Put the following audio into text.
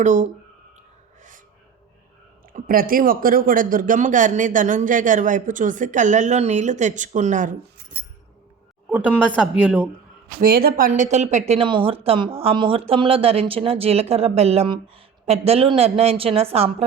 ప్రతి ఒక్కరూ కూడా దుర్గమ్మ గారిని, ధనుంజయ్ గారి వైపు చూసి కళ్ళల్లో నీళ్లు తెచ్చుకున్నారు. కుటుంబ సభ్యులు. వేద పండితులు పెట్టిన ముహూర్తం, ఆ ముహూర్తంలో ధరించిన జీలకర్ర బెల్లం, పెద్దలు నిర్ణయించిన.